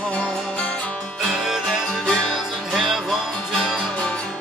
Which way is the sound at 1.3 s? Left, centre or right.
Centre.